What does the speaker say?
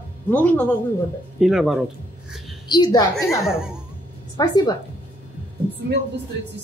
нужного вывода. И наоборот. И да, и наоборот. Спасибо. Сумел выстроить.